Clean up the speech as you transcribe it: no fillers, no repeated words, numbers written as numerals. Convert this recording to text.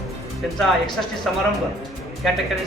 त्यांचा 61 समारंभ या ठिकाणी.